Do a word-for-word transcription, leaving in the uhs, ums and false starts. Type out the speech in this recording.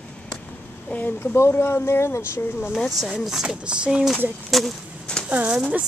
And Kubota on there, and then Sheridan on that side, and it's got the same exact thing on this.